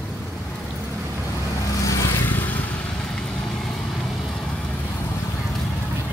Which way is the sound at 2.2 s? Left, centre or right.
Left.